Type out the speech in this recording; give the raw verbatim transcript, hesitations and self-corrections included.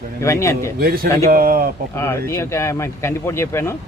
ఇవన్నీ అంతే. వేరుశనగ పప్పు ఆ, ఇది ఒక మనకి కందిపొడి చెప్పాను.